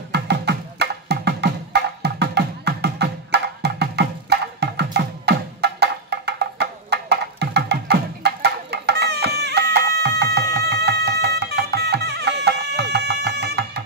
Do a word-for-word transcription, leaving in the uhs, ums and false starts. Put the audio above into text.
(no speech)